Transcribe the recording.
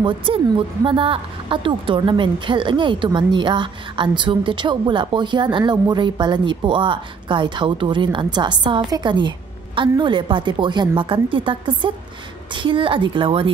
Emaw chen mut hmana a tuk tournament khelh ngei tum an ni a, an chhungte theuh bulah pawh hian an lo mu rei palh a nih pawha kai tho turin an chah sa vek a ni. An nu leh pa te pawh hian mak an ti tak zet, thil a dik lo a ni.